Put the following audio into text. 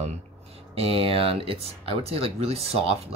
And it's, I would say, like really soft.